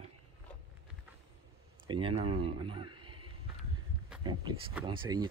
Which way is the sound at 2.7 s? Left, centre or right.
Centre.